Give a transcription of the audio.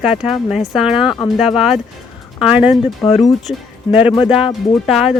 Mehsana, Ahmedabad, Anand, Bharuch, Narmada, Botad.